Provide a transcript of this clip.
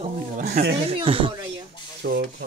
Sevmiyor mu orayı? Çok.